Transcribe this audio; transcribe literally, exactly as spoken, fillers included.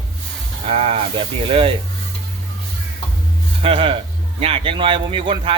อ่าแบบนี้เลย ยากจังหน่อยผมมีคนไทย